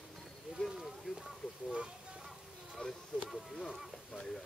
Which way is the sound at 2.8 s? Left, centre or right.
Centre.